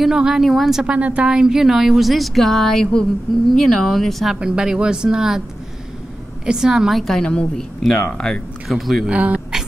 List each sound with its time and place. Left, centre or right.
0.0 s speech: centre
0.8 s speech: right; by 4.4 s centre
4.4 s speech: centre
6.4 s speech: centre
7.2 s a woman's voice: centre
8.6 s speech: centre
9.0 s speech: right